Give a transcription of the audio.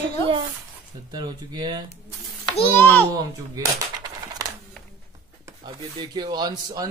70 हो चुकी है। ओ हम चुक गए। अब ये देखिए अंश।